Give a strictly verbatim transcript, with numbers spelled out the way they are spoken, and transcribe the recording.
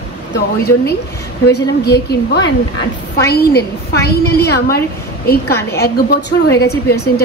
তো ওই জন্যেই ভেবেছিলাম গিয়ে কিনবো। And finally finally আমার এই কানে এক বছর হয়ে গেছে পিয়ার্সিংটা।